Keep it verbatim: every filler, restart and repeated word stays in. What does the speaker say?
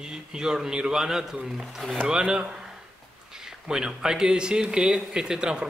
Your Nirvana, tu, tu Nirvana. Bueno, hay que decir que este transformador